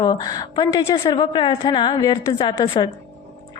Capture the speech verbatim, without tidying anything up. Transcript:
पण त्याच्या सर्व प्रार्थना व्यर्थ जात असत.